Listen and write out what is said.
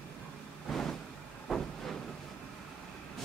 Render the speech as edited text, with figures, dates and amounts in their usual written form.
(no speech)